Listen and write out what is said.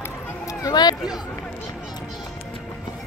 You want?